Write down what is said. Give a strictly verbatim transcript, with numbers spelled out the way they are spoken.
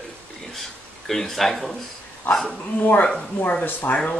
Yes. Going in cycles? Uh, more, more of a spiral.